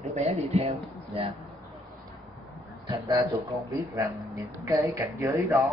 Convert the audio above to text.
Đứa bé đi theo. Dạ. Thành ra tụi con biết rằng những cái cảnh giới đó.